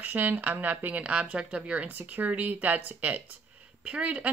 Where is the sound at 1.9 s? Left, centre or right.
Right.